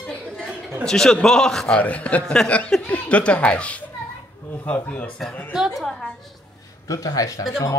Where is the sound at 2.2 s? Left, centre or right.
Centre.